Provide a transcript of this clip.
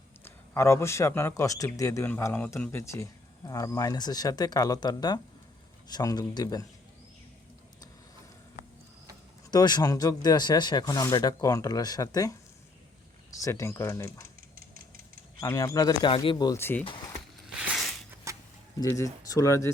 আর অবশ্যই আপনারা কস্টিপ দিয়ে দিবেন ভালো মতন পেঁচিয়ে, আর মাইনাসের সাথে কালো তারটা সংযোগ দিবেন। তো সংযোগ দেওয়া শেষ, এখন আমরা এটা কন্ট্রোলের সাথে সেটিং করে নেব। আমি আপনাদেরকে আগেই বলছি যে সোলার যে